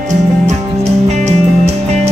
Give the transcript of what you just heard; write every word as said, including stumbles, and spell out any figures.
(no speech)